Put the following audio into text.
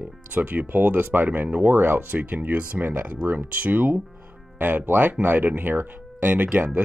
So if you pull the Spider-Man Noir out, so you can use him in that room 2, add Black Knight in here, and again,